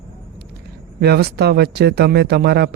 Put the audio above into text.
વ્યવસ્થા વચ્ચે તમે તમારા.